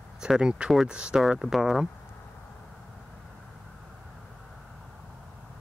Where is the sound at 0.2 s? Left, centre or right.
Centre.